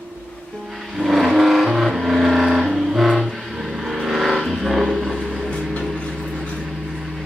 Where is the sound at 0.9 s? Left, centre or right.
Centre.